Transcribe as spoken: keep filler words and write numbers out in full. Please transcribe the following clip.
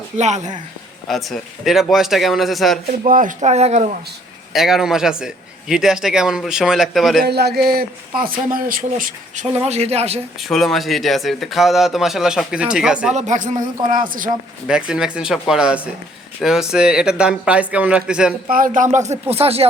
লাল, হ্যাঁ। আচ্ছা, এটা বয়সটা কেমন আছে স্যার? এর বয়সটা এগারো মাস। এগারো মাস আছে। হিটে আসতে কেমন সময় লাগতে পারে? হিটে লাগে পাঁচ ছয় মাস, ষোলো ষোলো মাস হিটে আসে। ষোলো মাসে হিটে আছে। তো খাওয়া দাওয়া তো মাশাআল্লাহ সবকিছু ঠিক আছে। সব ভালো, ভ্যাকসিন ভ্যাকসিন করা আছে সব। ভ্যাকসিন ভ্যাকসিন সব করা আছে। তো হচ্ছে এটার দাম প্রাইস কেমন রাখতেছেন? পার দাম রাখছে পঁচাশি।